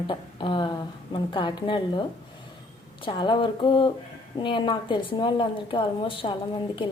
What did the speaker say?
మన కాకినాడలో చాలా వరకు నాకు తెలిసిన వాళ్ళందరికీ ఆల్మోస్ట్ చాలామందికి.